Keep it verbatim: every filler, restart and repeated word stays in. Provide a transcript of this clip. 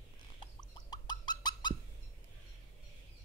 (no speech)